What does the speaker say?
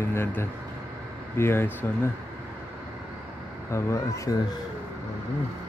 Günlerden bir ay sonra hava açılır. Oldu mu?